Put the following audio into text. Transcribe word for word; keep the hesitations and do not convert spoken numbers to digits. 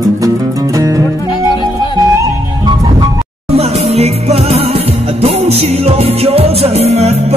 Malikpa. Adong silong kyo.